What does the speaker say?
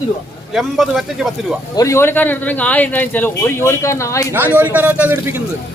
രൂപ. 80 വറ്റയ്ക്ക് 10 രൂപ. ഒരു ജോലിക്കാരൻ എടുത്തിട്ടുണ്ടെങ്കിൽ 1000 രൂപയും ചെലവ്. ഒരു ജോലിക്കാരൻ 1000. ഞാൻ ജോലിക്കാരെ വെച്ചാൽ എടുപ്പിക്കുന്നത്.